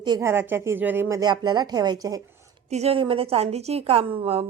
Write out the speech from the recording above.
ती घराच्या तिजोरीमध्ये आपल्याला ठेवायची आहे. तिजोरीमध्ये चांदीची काम.